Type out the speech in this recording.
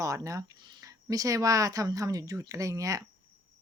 อดนะ ไม่ใช่ว่าทำทำหยุดหยุดอะไรเงี้ย